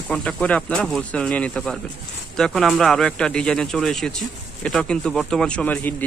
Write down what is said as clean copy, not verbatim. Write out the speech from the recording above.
Contact করে আপনারা wholesale নিয়ে নিতে পারবেন। তো এখন আমরা আরও একটা ডিজাইনে চলে এসেছি, এটাও কিন্তু বর্তমান সময়ের হিট।